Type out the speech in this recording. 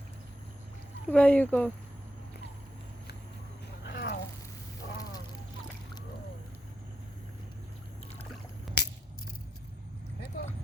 Where you go?